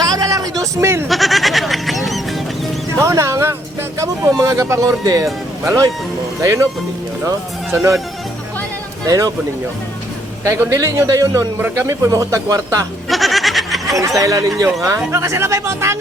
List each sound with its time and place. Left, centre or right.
0.0 s a sound: right
1.0 s goat: centre
3.0 s music: right
3.9 s a man's voice: right
9.0 s a man's voice: right
10.4 s a man's voice: right
13.1 s goat: centre
13.9 s a man's voice: right